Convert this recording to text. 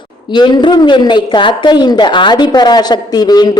என்றும் என்னை காக்க இந்த ஆதிபராசக்தி வேண்டும்.